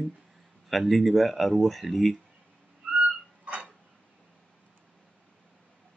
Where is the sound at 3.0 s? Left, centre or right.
Right.